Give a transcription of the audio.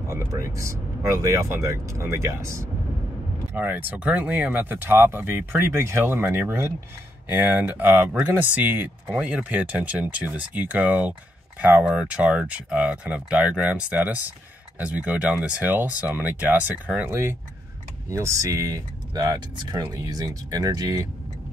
On the brakes, or lay off on the gas. All right, so currently I'm at the top of a pretty big hill in my neighborhood, and we're gonna see, I want you to pay attention to this eco, power, charge kind of diagram status as we go down this hill. So I'm gonna gas it currently. You'll see that it's currently using energy.